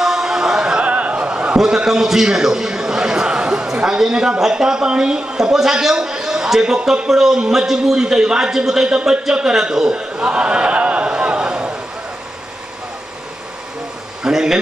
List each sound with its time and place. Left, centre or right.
0.0 s chant: centre
0.8 s a sound: right
3.8 s a man's voice: centre
14.2 s a man's voice: centre